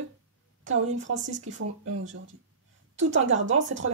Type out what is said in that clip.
Caroline Francis qui font un aujourd'hui. Tout en gardant cette relation.